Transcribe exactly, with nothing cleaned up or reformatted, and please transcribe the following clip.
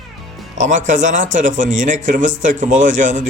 Ama kazanan tarafın yine kırmızı takım olacağını.